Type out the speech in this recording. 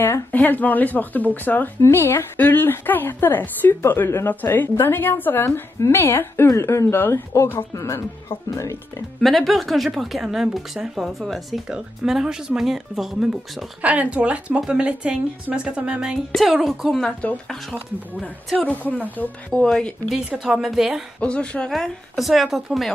Helt vanlige svarte bukser med ull. Hva heter det? Superullundertøy. Denne genseren med ull under, og hatten min. Hatten er viktig. Men jeg bør kanskje pakke enda en bukse, bare for å være sikker. Men jeg har ikke så mange varme bukser. Her er en toalettmappe med litt ting som jeg skal ta med meg. Theodor kom nettopp. Jeg har ikke hatt den på hodet. Theodor kom nettopp, og vi skal ta med ved, og så kjøre. Så jeg har tatt på meg.